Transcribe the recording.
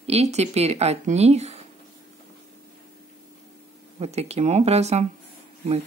И теперь от них вот таким образом мы